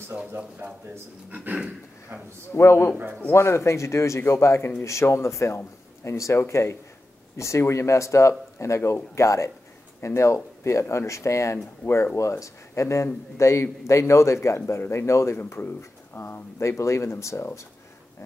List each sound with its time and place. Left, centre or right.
1.3 s dog: right
2.5 s a man's voice: left
11.8 s speech: left
12.2 s a man's voice: left
15.8 s speech: left